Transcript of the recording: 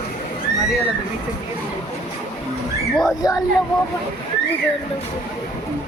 ಮರಿಯಲದ beach.